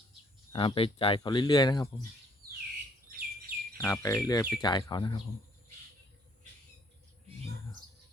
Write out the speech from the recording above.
หาไปจ่ายเขาเรื่อยๆนะครับผม หาไปเรื่อยไปจ่ายเขานะครับผม